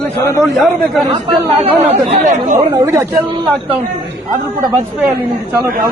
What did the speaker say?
ಶರದ್ ಯಾರು ಬೇಕಾದ್ರೂ ಅವರನ್ನ ಒಳಗೆ ಹಾಕಿ. ಎಲ್ಲ ಆಗ್ತಾ ಉಂಟು, ಆದ್ರೂ ಕೂಡ ಬಜ್ಪೆಯಲ್ಲಿ ನಿಮ್ಗೆ ಚಾಲಕ.